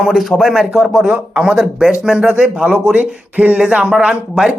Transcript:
মোটামুটি সবাই মার খাওয়ার পরেও আমাদের ব্যাটসম্যানরা যে ভালো করে খেললে যে আমরা রান বাইর।